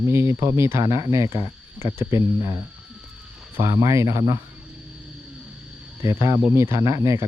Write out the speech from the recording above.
พอมีฐานะแน่ก็จะเป็น ฝาไม้นะครับเนาะ แต่ถ้าบ่มีฐานะแน่ก็